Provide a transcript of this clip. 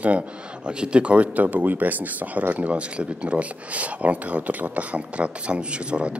Хэдий ковидтой үе байсан гэсэн 2021 оноос эхлээд бид нар бол орон нутгийн удирдлагуудтай хамтраад санал бичиг зураад.